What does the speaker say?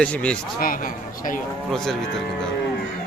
বেশি মিক্সড। হ্যাঁ, সাইওয়াল। ক্রোচের ভিতর কিন্তু হবে।